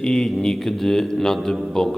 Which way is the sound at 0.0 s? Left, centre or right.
Centre.